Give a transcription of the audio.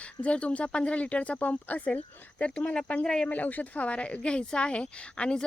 जर तुमचा 15 लिटरचा पंप असेल तर तुम्हाला 15 ml औषध फवारा घ्यायचं आहे आणि जर